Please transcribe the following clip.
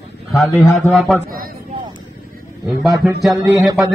खाली हाथ वापस। एक बार फिर चल दी है।